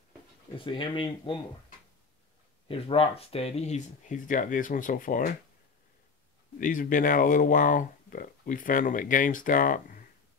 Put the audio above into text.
Let's see how many. One more. Here's Rocksteady. He's got this one so far. These have been out a little while, but we found them at GameStop.